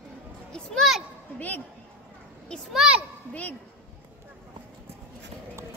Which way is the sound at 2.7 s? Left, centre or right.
Centre.